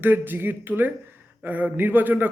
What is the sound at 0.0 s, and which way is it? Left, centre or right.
A man's voice, right.